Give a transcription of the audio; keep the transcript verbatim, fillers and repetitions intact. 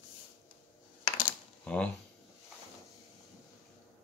Huh?